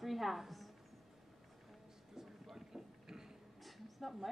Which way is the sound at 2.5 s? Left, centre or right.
Centre.